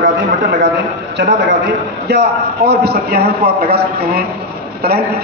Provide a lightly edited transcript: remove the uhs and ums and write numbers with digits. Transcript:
लगा दें, मटर लगा दें, चना लगा दें, या और भी सब्जियां हैं उनको आप लगा सकते हैं। तिलहन की।